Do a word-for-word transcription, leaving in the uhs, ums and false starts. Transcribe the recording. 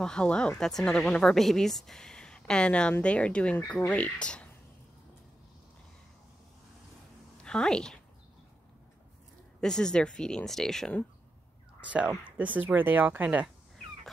Well, hello. That's another one of our babies. And um, they are doing great. Hi. This is their feeding station. So this is where they all kind of